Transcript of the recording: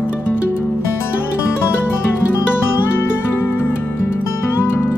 (no speech)